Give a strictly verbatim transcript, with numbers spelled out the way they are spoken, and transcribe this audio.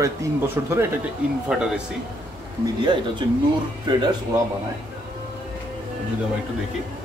প্রায় তিন বছর ধরে। এটা একটা inverter AC media, এটা হচ্ছে নূর ট্রেডার্স, ওরা বানায়। যদি আমরা একটু দেখি।